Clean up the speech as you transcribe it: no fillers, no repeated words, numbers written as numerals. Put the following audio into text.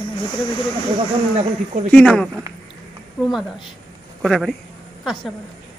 ভেতরে ভেতরে। প্রশাসন এখন ঠিক করবে। কি নাম আপনার? রুমা দাস। কোথায় বাড়ি? কাঁচরাপাড়া।